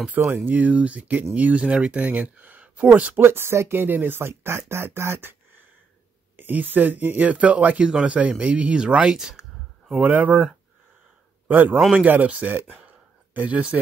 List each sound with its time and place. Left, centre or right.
0.2 s speech: right
3.2 s speech: right
6.3 s speech: right
7.9 s speech: centre
10.0 s speech: right
11.4 s a man's voice: right
12.5 s a sound: right